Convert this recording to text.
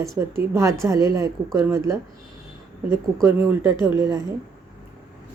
गॅसवरती भात झालेला आहे कुकरमधला, म्हणजे कुकर मी उलटा ठेवलेला आहे.